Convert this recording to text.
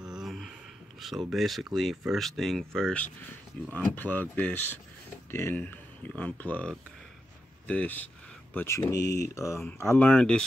So basically, first thing first, you unplug this, then you unplug this. But you need, I learned this.